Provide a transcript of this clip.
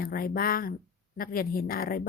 อย่างไรบ้าง นักเรียนเห็นอะไร